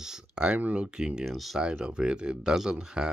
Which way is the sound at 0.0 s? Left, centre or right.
Centre.